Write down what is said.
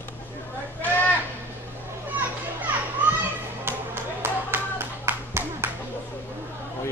Right back!